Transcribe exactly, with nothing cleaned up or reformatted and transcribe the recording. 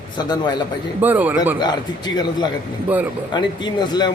सदन व्हायला पाहिजे. तर बरोबर, बरोबर. आर्थिकची गरज लागत नाही. बरोबर. आणि ती नसल्या.